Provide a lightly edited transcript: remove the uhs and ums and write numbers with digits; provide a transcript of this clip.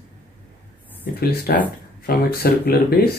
It will start from its circular base.